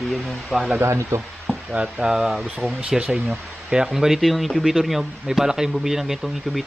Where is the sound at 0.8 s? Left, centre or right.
Right.